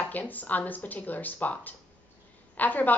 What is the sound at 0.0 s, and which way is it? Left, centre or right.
A woman's voice, left.